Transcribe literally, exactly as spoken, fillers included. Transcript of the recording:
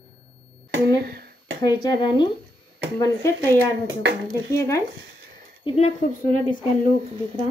इन्हें खोइचादानी बनके तैयार हो चुका है। देखिए गाइस कितना खूबसूरत इसका लुक दिख रहा है।